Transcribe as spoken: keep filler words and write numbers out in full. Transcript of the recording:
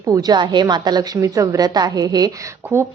पूजा आहे, माता लक्ष्मीचं व्रत आहे हे खूप.